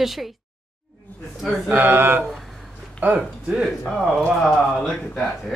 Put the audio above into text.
Tracy. Oh, dude. Oh, wow, look at that, eh?